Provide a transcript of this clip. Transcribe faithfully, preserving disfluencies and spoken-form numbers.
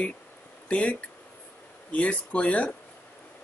Take a square.